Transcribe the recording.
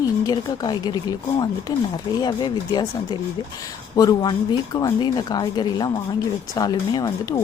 இங்கே இருக்க காய்கறிகளுக்கும் வந்துட்டு நிறையாவே வித்தியாசம் தெரியுது. ஒரு 1 வீக் வந்து இந்த காய்கறிலாம் வாங்கி வச்சாலுமே வந்துட்டு.